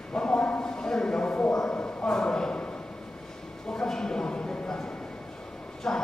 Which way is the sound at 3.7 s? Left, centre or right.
Centre.